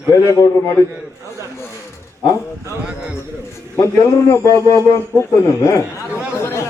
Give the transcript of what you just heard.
ಬೇರೆಗೌಡರು ಮಾಡಿ. ಮತ್ತೆ ಎಲ್ಲರೂ ಬಾ ಬಾ ಬಾ ಅಂತ ಕೂಗ್ತಾನೆ.